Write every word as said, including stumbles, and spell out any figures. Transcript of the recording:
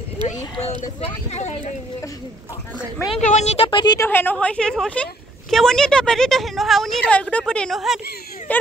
Ahí fue donde se hizo. Miren qué bonito perrito se enojó ese José. Qué bonito perrito se nos ha unido al grupo de nosotros.